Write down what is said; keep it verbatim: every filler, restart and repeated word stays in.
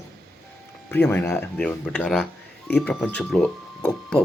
ప్రియమైన దేవుని బిడ్డలారా, ఈ ప్రపంచంలో గొప్ప.